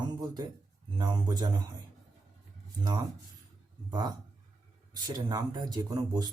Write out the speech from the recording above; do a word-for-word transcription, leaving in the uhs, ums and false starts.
বলতে নাম বোঝানো হয়, নাম বা সেটা নামটা যে কোনো বস্তু।